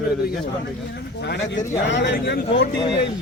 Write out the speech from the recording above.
Guess பண்றீங்க? எனக்கு தெரியாது. போட்டியிலே.